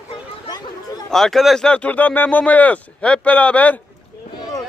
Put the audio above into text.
Arkadaşlar, turdan memnun muyuz? Hep beraber.